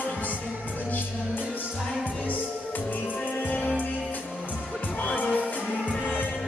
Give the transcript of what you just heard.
What do you bring?